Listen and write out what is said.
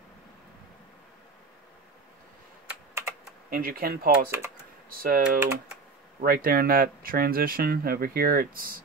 And you can pause it. So right there in that transition over here, it's